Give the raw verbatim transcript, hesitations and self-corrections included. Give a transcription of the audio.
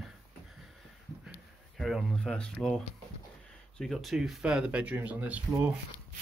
Carry on on the first floor. So you've got two further bedrooms on this floor.